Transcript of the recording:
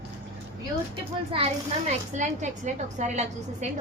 Beautiful sarees ma'am, excellent excellent. ఒకసారి ఇలా చూసేసేయండి.